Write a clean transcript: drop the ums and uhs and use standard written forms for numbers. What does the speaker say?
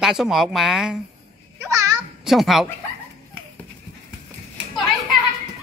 Ta số 1 mà. Số 1. Số 1.